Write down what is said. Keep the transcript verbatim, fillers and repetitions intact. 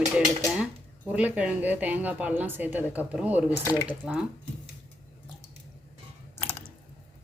விட்டு எடுத்தேன். உருளைக்கிழங்கு தேங்காய் பால்லாம் சேர்த்ததுக்கப்புறம் ஒரு விசில் விட்டுக்கலாம்.